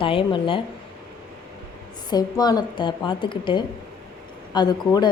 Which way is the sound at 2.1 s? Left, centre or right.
Centre.